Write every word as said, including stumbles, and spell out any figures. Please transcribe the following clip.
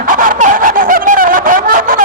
আবার পয়লা ডিসেম্বরের মতো।